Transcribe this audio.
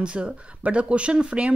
Answer, but the question framed.